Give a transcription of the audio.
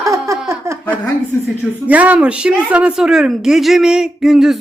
Hadi hangisini seçiyorsun? Yağmur, şimdi sana soruyorum. Gece mi gündüz